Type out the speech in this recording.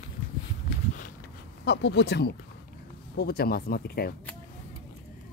あ、ポポちゃんも。ポポちゃんも集まってきたよ。